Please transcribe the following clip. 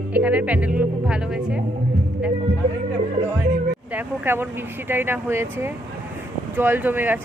এখানের প্যান্ডেলগুলো খুব ভালো হয়েছে। দেখো দেখো কেমন বৃষ্টিটাই না হয়েছে, জল জমে গেছে।